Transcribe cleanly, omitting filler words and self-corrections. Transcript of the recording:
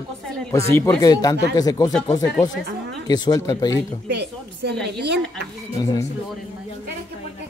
Pues sí, porque de tanto que se cose, cose, cose, que suelta el pellejito. Se revienta.